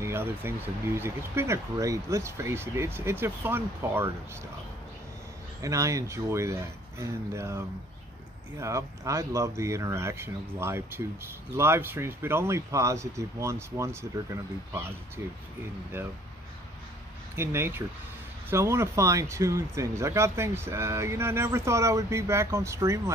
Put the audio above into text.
The other things of music. It's been a great, let's face it, it's a fun part of stuff. And I enjoy that. And yeah, I love the interaction of live tubes, live streams, but only positive ones, ones that are going to be positive in nature. So I want to fine-tune things. I got things, you know, I never thought I would be back on Streamlabs.